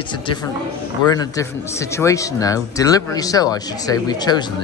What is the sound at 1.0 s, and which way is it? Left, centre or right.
A man's voice, centre.